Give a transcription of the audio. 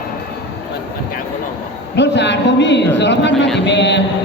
โนนสะอาดบ่มีสรพันธ์มาติแม่